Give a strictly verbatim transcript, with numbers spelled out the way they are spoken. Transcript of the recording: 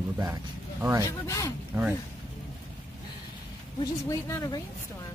We're back. All right. Yeah, we're back. All right. We're just waiting on a rainstorm.